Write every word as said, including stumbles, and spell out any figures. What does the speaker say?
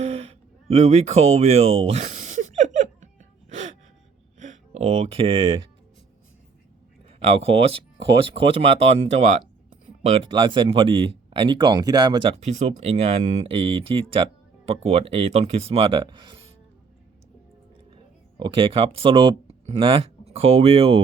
ลูวิโควิล โอเค เอาโค้ชโค้ชโค้ชมาตอนจังหวะเปิดลายเซ็นพอดี อันนี้กล่องที่ได้มาจากพี่ซุปไองานไอที่จัดประกวดไอต้นคริสต์มาสอะโอเคครับ สรุปนะโควิล